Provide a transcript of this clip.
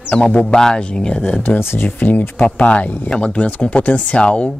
É uma bobagem, é doença de filhinho de papai, é uma doença com potencial.